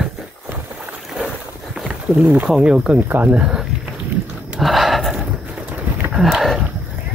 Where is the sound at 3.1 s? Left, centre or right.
Right.